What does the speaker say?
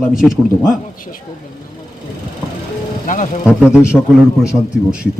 আমি শেষ করে দেবো। হ্যাঁ, আপনাদের সকলের উপর শান্তি বর্ষিত।